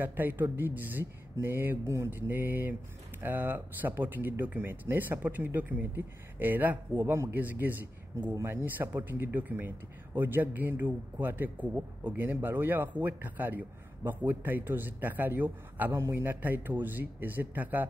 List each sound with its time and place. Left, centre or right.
0.0 s speech: right
8.4 s speech: right
8.6 s speech: right